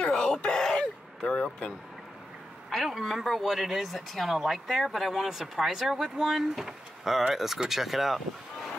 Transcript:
They're open? They're open. I don't remember what it is that Tiana liked there, but I want to surprise her with one. All right, let's go check it out.